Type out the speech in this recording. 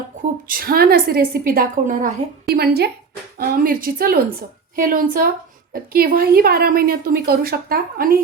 खूप छान अशी रेसिपी दाखवणार आहे, ती म्हणजे मिरचीचं लोणचं. हे लोणचं केव्हाही 12 महिन्यात तुम्ही करू शकता आणि.